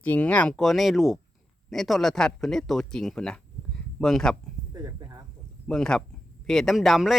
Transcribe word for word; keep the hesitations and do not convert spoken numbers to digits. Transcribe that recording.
จริงงามกว่าในรูป ในโทรทัศน์เพิ่นได้ตัวจริงพุ่นนะ เบิ่งครับ แต่อยากไปหาคน เบิ่งครับ เพจดำๆเลย